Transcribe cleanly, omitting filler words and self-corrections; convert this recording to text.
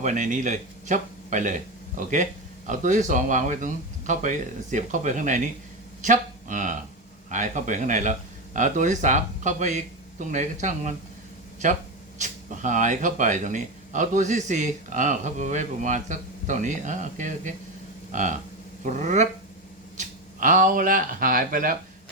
ไปในนี้เลยชับไปเลยโอเคเอาตัวที่สองวางไว้ตรงเข้าไปเสียบเข้าไปข้างในนี้ชับ หายเข้าไปข้างในแล้วเอาตัวที่สามเข้าไปอีกตรงไหนก็ช่างมัน ชับ หายเข้าไปตรงนี้ เอาตัวที่สี่เข้าไปไว้ประมาณสักเท่านี้โอเคโอเค ปึ๊บ เอาละหายไปแล้ว